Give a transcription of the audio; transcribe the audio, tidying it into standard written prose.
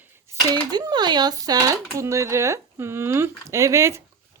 Sevdin mi Ayaz sen bunları? Evet.